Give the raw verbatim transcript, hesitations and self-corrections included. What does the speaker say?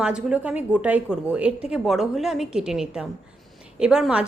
মাছগুলোকে আমি গোটাই করব, এর থেকে বড় হলে আমি কেটে নিতাম। এবার মাছ।